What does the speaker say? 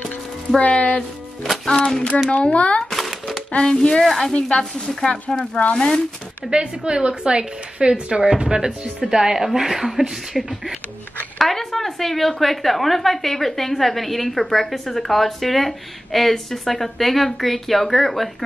Bread, granola, and in here I think that's just a crap ton of ramen. It basically looks like food storage, but it's just the diet of a college student. I just want to say real quick that one of my favorite things I've been eating for breakfast as a college student is just like a thing of Greek yogurt with